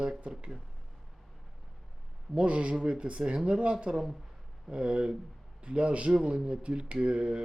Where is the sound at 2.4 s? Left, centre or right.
Right.